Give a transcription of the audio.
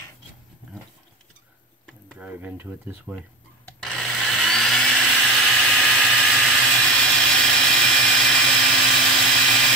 Yep. Drive into it this way.